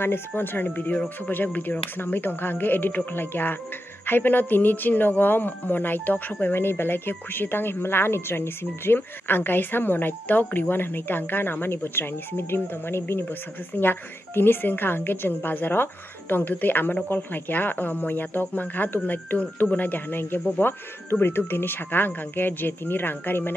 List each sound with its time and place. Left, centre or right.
0.0 s speech: left
6.5 s speech: left